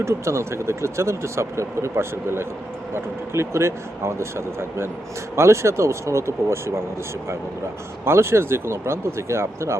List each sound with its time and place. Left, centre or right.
0.0 s speech: right
8.0 s speech: right